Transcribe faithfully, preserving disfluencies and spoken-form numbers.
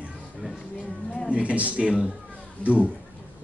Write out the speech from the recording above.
And we can still do.